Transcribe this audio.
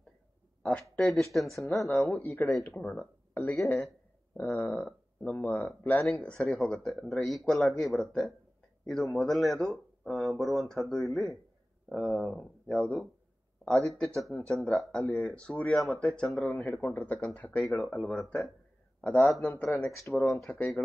ಅಷ್ಟೇ ಡಿಸ್ಟೆನ್ಸನ್ನು ನಾವು ಈ ಕಡೆ ಇಟ್ಕೊಳ್ಳೋಣ. ಅಲ್ಲಿಗೆ ನಮ್ಮ ಪ್ಲ್ಯಾನಿಂಗ್ ಸರಿ ಹೋಗುತ್ತೆ, ಅಂದರೆ ಈಕ್ವಲ್ ಆಗಿ ಬರುತ್ತೆ. ಇದು ಮೊದಲನೇದು ಬರುವಂಥದ್ದು ಇಲ್ಲಿ ಯಾವುದು ಆದಿತ್ಯ ಚಂದ್ರ, ಅಲ್ಲಿ ಸೂರ್ಯ ಮತ್ತು ಚಂದ್ರನನ್ನು ಹಿಡ್ಕೊಂಡಿರ್ತಕ್ಕಂಥ ಕೈಗಳು ಅಲ್ಲಿ ಬರುತ್ತೆ. ಅದಾದ ನಂತರ ನೆಕ್ಸ್ಟ್ ಬರುವಂಥ ಕೈಗಳು.